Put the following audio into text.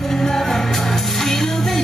Sweeter than.